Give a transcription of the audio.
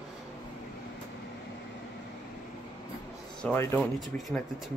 So I don't need to be connected to